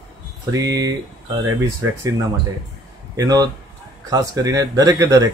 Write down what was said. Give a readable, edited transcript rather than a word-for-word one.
Free rabies વેક્સિનના માટે. એનો ખાસ કરીને દરેકે દરેક.